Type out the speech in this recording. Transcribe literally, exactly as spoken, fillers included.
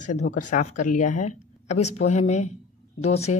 इसे धोकर साफ कर लिया है। अब इस पोहे में दो से।